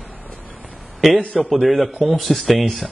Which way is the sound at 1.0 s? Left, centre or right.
Centre.